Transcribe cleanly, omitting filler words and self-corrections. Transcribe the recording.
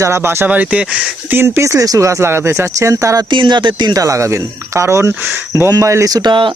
যারা বাসা বাড়িতে 3 পিস লিচু গাছ লাগাতে চাচ্ছেন তারা 3 জাতের 3টা লাগাবেন, কারণ বোম্বাই লিচুটা